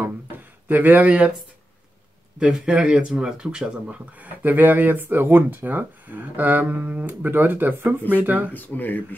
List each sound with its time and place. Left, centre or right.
0.7 s speech: right
2.3 s speech: centre
4.2 s speech: right
8.5 s speech: left